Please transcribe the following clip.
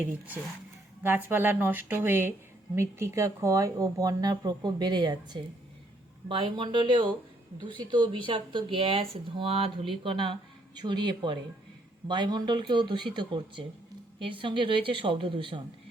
দিচ্ছে। গাছপালা নষ্ট হয়ে মৃত্তিকা ক্ষয় ও বন্যার প্রকোপ বেড়ে যাচ্ছে। বায়ুমণ্ডলেও দূষিত বিষাক্ত গ্যাস, ধোঁয়া, ধূলিকণা ছড়িয়ে পড়ে, বায়ুমণ্ডলকেও দূষিত করছে। এর সঙ্গে রয়েছে শব্দ দূষণ।